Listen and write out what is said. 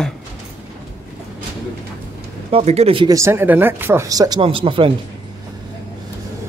That'd be good if you get sent to the neck for 6 months, my friend.